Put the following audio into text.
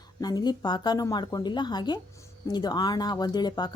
ನಾನಿಲ್ಲಿ ಪಾಕನೂ ಮಾಡ್ಕೊಂಡಿಲ್ಲ, ಹಾಗೆ ಇದು ಆಣ ಒಂದೇಳೆ ಪಾಕ.